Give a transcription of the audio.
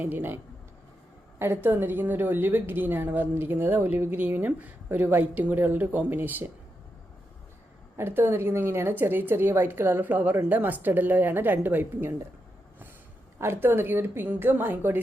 99. അടുത്ത് വന്നിരിക്കുന്ന ഒരു ഒലിവ് ഗ്രീനാണ് വന്നിരിക്കുന്നത്. ഒലിവ് ഗ്രീനും ഒരു വൈറ്റും കൂടെ ഉള്ളൊരു കോമ്പിനേഷൻ. അടുത്ത് വന്നിരിക്കുന്നത് ഇങ്ങനെയാണ്. ചെറിയ ചെറിയ white colour flower ഉണ്ട്. മസ്റ്റർഡ് യെല്ലോയാണ്. രണ്ട് പൈപ്പിംഗ് ഉണ്ട്. അടുത്ത് വന്നിരിക്കുന്ന ഒരു പിങ്ക് മാംഗോ.